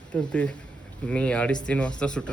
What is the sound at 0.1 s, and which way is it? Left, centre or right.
Speech, centre.